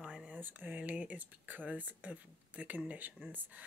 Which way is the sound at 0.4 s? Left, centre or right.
Right.